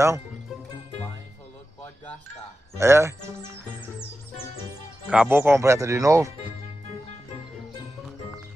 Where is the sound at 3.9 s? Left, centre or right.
Centre.